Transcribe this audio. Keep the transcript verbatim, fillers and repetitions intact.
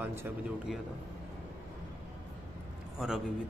पाँच छः बजे उठ गया था और अभी भी।